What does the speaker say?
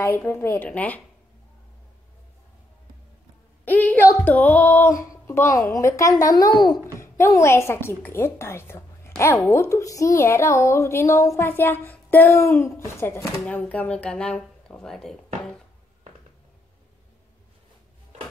Aí primeiro, né? E eu tô... Bom, o meu canal não é esse aqui, porque tá, é outro, sim, era outro e não fazia tão sucesso assim não, no canal. Então vai.